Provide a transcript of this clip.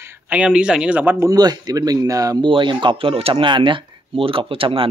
Anh em nghĩ rằng những cái dòng bát 40 thì bên mình mua anh em cọc cho độ 100.000 nhé, mua cọc cho 100.000.